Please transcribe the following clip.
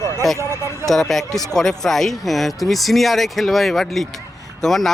তারা প্র্যাকটিস করে প্রায়। তুমি সিনিয়রে খেলবে এবার লিগ, তোমার নাম?